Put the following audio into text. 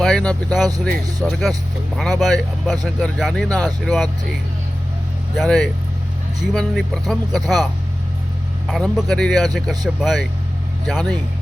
ભાઈના પિતાશ્રી સ્વર્ગસ્થ ભાણાભાઈ અંબાશંકર જાનીના આશીર્વાદથી જ્યારે જીવનની પ્રથમ કથા આરંભ કરી રહ્યા છે કશ્યપભાઈ જાની.